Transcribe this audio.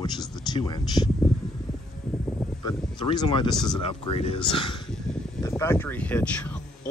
Which is the 2-inch. But the reason why this is an upgrade is the factory hitch